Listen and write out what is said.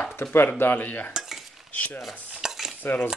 Тепер далі я ще раз це.